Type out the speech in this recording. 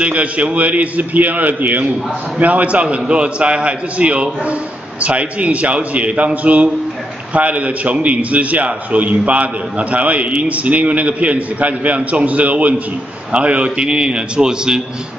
这个悬浮微粒是 PM2.5，因为它会造成很多的灾害。这是由柴静小姐当初拍了个《穹顶之下》所引发的，那台湾也因此因为那个片子开始非常重视这个问题，然后有点点点的措施。